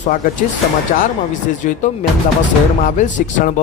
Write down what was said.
સ્વાગત છે. સમાચારમાં વિશેષ જોઈએ તો મહેમદાવાદ શહેરમાં આવેલ શિક્ષણ.